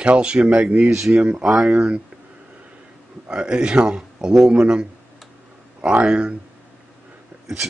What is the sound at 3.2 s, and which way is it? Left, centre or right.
Speech, centre.